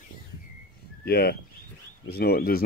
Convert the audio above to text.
Yeah, there's no.